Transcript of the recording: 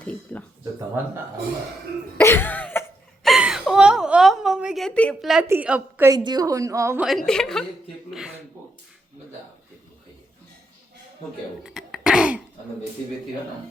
થેપલા. તો તમારે ના આમાં. ઓમ ઓમ મમ્મી કે થેપલાથી અપકાઈ ગયું હું ઓમ. એક થેપલું ખાઈને કોક મજા આવે, થેપલું ખાઈએ. શું કહેવું? અને મેથી બેથી હોય ને.